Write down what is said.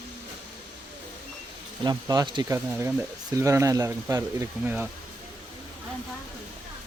எல்லாம் பிளாஸ்டிக்காக தான் இருக்குது. அந்த சில்வரான எல்லாருக்கும் பார் இருக்குமே. ஏதாவது.